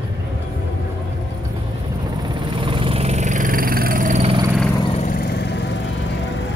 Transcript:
(no speech)